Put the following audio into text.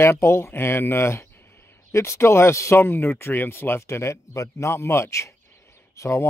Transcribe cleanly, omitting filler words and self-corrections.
Sample, and it still has some nutrients left in it, but not much. So I